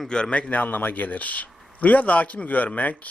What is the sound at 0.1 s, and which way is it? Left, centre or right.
A man's voice, left.